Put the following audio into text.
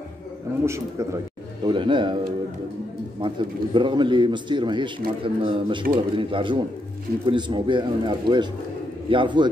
اما مش بكثرة. تو لهنا معناتها بالرغم اللي مستير ماهيش معناتها مشهورة بجنينه العرجون، يمكن يسمعوا بها اما ما يعرفوهاش، يعرفوها.